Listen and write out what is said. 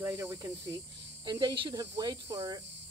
Later we can see. And they should have waited for.